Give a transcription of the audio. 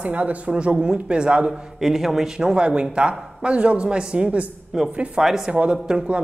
Sem nada, se for um jogo muito pesado, ele realmente não vai aguentar. Mas os jogos mais simples, meu, Free Fire você roda tranquilamente.